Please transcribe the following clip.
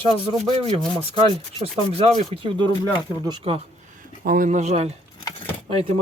Час зробив його, москаль щось там взяв і хотів доробляти в дужках. Але, на жаль, знаєте,